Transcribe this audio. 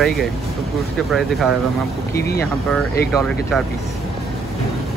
रह गए तो फ्रूट्स के प्राइस दिखा रहा था मैं आपको। कीवी यहाँ पर $1 के 4 पीस।